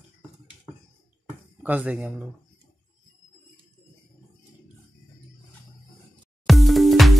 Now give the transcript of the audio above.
कस देंगे हम लोग।